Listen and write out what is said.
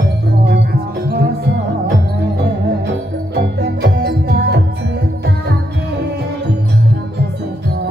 Teko monggo sore kene tak critani.